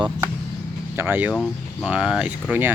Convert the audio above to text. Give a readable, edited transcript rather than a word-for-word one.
Tsaka yung mga screw niya.